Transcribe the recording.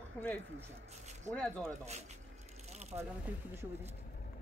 خونه فروشم. خونه اجاره داره. فردا می‌تونی پولشو بدی؟